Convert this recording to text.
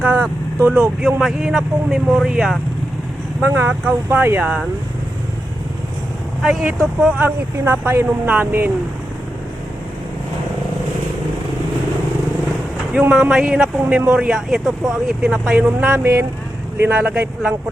Makatulog, yung mahina pong memorya, mga kaubayan, ay ito po ang ipinapainom namin. Yung mga mahina pong memorya, ito po ang ipinapainom namin. Linalagay lang po.